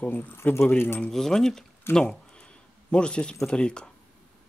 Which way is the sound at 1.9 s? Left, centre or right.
Centre.